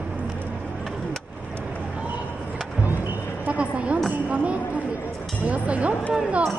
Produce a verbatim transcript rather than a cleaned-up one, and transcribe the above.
高さよんてんごメートル、およそよんトンの。